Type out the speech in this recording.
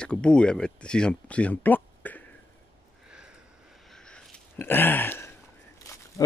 Kui puu jääb ette, siis on plakk.